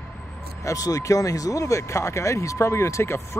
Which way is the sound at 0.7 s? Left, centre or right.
Left.